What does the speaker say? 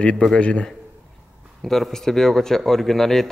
Ryt bagažinę. Dar pastebėjau, kad čia originaliai.